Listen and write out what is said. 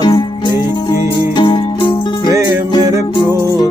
এই কি প্রেমের।